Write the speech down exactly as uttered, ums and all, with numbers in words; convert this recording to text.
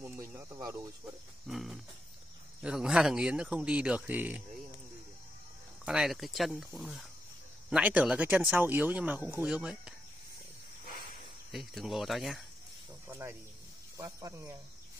Một mình nó tao vào đồi suốt đấy. Ừ. Nếu thằng Hoa thằng Yến nó không đi được thì đấy, nó không đi được. Con này là cái chân cũng được. Nãy tưởng là cái chân sau yếu nhưng mà cũng không yếu mấy. Đấy, đừng vồ tao nhá. Con này thì quát quát nghe.